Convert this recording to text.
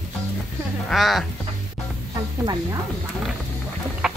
아. 잠시만요.